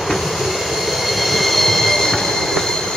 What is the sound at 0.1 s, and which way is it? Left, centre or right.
Train, centre.